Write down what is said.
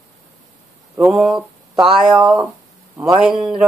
প্রমত্তায় Mahendra.